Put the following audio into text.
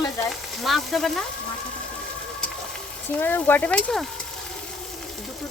যায়। মাছ দেবে না? চিংড়ি মাছ গটে পাইছো? দুটো।